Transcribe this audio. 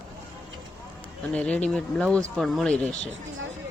અને readymade blouse પણ મળી રહેશે.